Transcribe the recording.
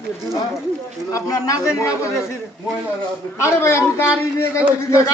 আপনার না জেনে না বুঝেছি। আরে ভাই, আমি গাড়ি নিয়ে যাচ্ছি।